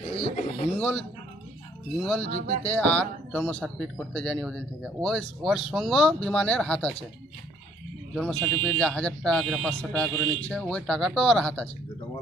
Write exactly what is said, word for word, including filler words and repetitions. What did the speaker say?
এই হিঙ্গল হিঙ্গল জিপিতে আর জন্ম সার্টিফিকেট করতে যায়নি ওদিন থেকে। ওই ওর সঙ্গে বিমানের হাত আছে। জন্ম সার্টিফিকেট যা হাজার টাকা করে পাঁচশো টাকা করে নিচ্ছে, ওই টাকাটাও আর হাত আছে।